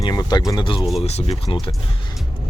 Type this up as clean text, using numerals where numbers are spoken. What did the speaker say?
Ми б так би не дозволили собі пхнути.